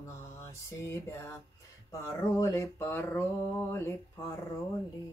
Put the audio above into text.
На себя. Пароли, пароли, пароли.